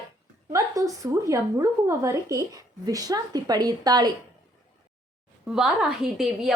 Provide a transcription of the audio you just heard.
ಮತ್ತು ಸೂರ್ಯ ಮುಳುಗುವವರೆಗೆ ವಿಶ್ರಾಂತಿ ಪಡೆಯುತ್ತಾಳೆ. ವಾರಾಹಿ ದೇವಿಯ.